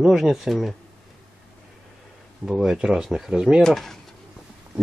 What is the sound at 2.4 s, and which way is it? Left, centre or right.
Speech, centre.